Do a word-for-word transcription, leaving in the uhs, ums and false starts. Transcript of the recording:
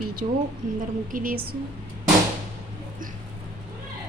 બીજો અંદર મૂકી દઈશું.